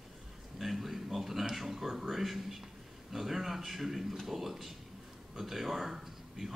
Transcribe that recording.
Namely, multinational corporations. Now, they're not shooting the bullets, but they are behind.